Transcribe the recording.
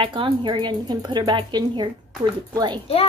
Back on here, and you can put her back in here for display. Yeah.